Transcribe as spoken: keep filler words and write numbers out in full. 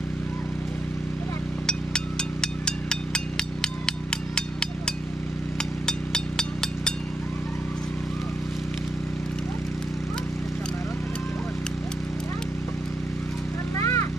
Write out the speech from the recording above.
El camarón se me quemó.